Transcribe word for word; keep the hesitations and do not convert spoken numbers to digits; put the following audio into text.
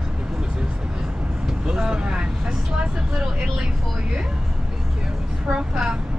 All right, a slice of Little Italy for you. Thank you. Proper.